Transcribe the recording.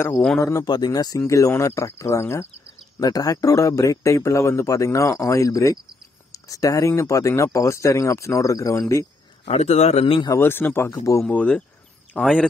ஓனர்னு பார்த்தீங்கன்னா single owner tractor தாங்க. இந்த டிராக்டரோட பிரேக் டைப்பெல்லாம் வந்து பார்த்தீங்கன்னா ஆயில் பிரேக். ஸ்டேரிங்னு பார்த்தீங்கன்னா பவர் ஸ்டேரிங் ஆப்ஷனோடு இருக்கிற வண்டி. அடுத்ததாக ரன்னிங் ஹவர்ஸ்னு பார்க்க போகும்போது.